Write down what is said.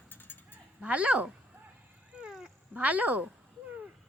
ভালো ভালো।